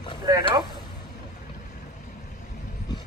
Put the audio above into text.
Let op.